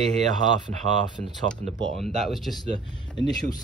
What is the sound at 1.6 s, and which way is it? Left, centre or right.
Speech, right.